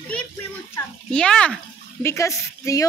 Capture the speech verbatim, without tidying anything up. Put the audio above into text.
Deep, we will jump. Yeah, because you.